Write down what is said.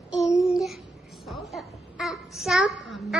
In South. South.